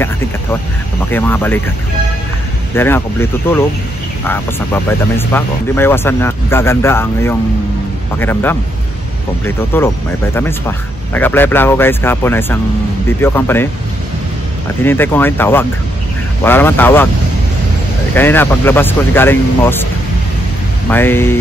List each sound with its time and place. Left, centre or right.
1.1 s speech: centre
2.7 s speech: centre
5.1 s speech: centre
9.7 s speech: centre
11.1 s speech: centre
14.8 s speech: centre
18.1 s speech: centre
20.9 s speech: centre